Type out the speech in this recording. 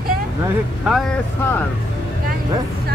No es Caesar. ¿Ves?